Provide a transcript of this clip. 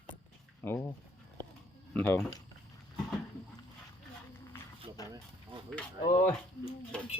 โอ้ ครับผม โอ้ย